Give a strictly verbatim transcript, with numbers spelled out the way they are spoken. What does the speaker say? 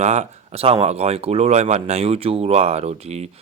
အဆောက်အအုံအကောင်ကြီးကိုလှုပ်လိုက်မှနံရိုးကျိုးသွားတော့ဒီ။